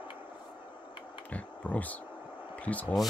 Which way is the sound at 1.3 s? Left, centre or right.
Centre.